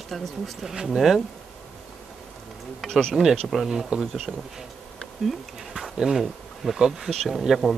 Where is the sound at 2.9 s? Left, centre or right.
Centre.